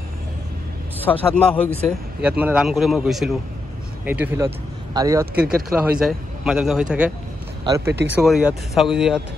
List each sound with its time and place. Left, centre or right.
1.3 s a man's voice: centre
7.9 s speech: right
8.2 s speech: centre